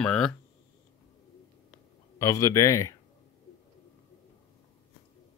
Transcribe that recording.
Of the day.